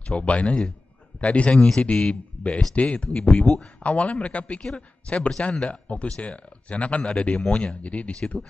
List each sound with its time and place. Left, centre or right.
0.0 s speech: left
3.1 s speech: centre